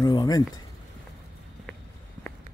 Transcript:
Nuevamente.